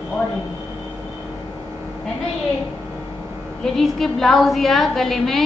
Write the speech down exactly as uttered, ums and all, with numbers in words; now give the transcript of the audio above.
Orange है ना, ये लेडीज के ब्लाउज या गले में।